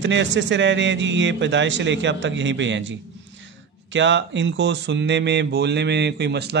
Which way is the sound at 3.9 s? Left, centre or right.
Right.